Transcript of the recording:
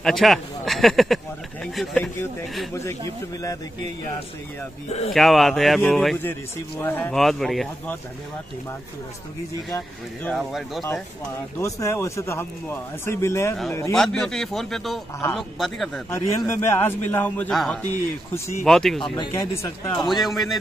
अच्छा। और thank you thank you thank you, मुझे गिफ्ट मिला है, देखिए यहाँ से ये अभी। क्या बात है यार वो भाई, मुझे रिसीव हुआ है। बहुत बढ़िया, बहुत बहुत धन्यवाद हिमांशु रस्तोगी जी का, जो हमारे दोस्त है। दोस्त है, वैसे तो हम ऐसे ही मिले हैं, बात भी होती है फोन पे तो हम लोग बात ही करते हैं। रियल में मैं आज मिला हूँ, मुझे बहुत ही खुशी, बहुत ही खुशी, मैं कह नहीं सकता। मुझे उम्मीद नहीं।